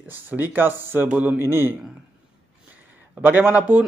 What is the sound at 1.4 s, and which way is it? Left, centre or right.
Speech, right.